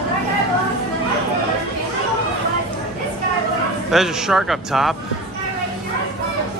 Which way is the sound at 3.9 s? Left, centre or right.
Centre.